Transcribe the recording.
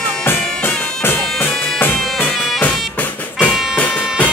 (no speech)